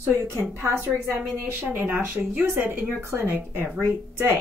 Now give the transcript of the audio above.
so you can pass your examination and actually use it in your clinic every day.